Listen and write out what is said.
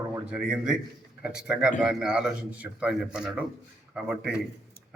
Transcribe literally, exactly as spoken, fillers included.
కూడా జరిగింది. ఖచ్చితంగా దాన్ని ఆలోచించి చెప్తానని చెప్పన్నాడు. కాబట్టి.